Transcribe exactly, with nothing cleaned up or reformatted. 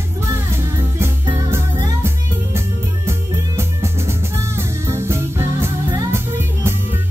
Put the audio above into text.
Why not take all of me? Why not take all of me?